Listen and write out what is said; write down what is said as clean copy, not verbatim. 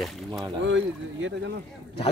ওই ইয়েটা যেন।